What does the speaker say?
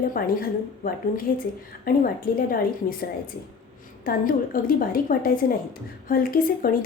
पाणी घालून वाटून घ्यायचे आणि वाटलेल्या डाळीत मिसळायचे. तांदूळ अगदी बारीक वाटायचे नाहीत, हलकेसे कणी.